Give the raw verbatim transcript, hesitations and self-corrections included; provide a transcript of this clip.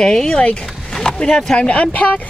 Like, we'd have time to unpack.